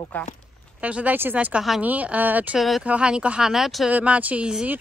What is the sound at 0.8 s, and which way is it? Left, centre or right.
Speech, right.